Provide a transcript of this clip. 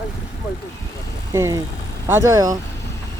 예, 맞아요.